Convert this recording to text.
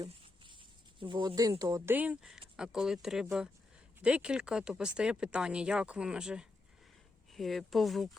Бо один то один, а коли треба декілька, то постає питання, як воно же.